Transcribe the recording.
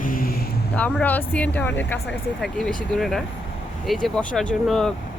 তো আমরা সিএন টাওয়ারের কাছাকাছি থাকি, বেশি দূরে না। এই যে বসার জন্য।